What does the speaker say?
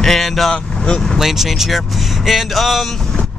And lane change here. And.